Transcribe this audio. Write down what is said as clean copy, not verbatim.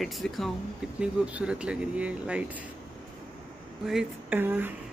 Lights दिखाऊं कितनी खूबसूरत लग रही है लाइट्स। गाइस।